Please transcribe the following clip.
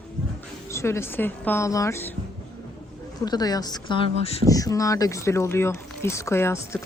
Şöyle sehpalar. Burada da yastıklar var. Şunlar da güzel oluyor. Disko yastık.